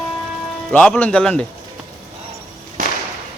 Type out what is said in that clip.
లోపల ఉంది, వెళ్ళండి.